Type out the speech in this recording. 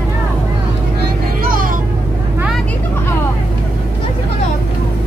Ha? Dito ka, oh. Kasi ko.